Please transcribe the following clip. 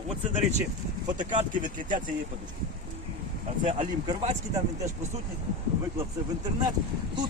Оце, до речі, фотокартки відкриття цієї подушки. А це Алім Карвацький, там він теж присутній, виклав це в інтернет. Тут.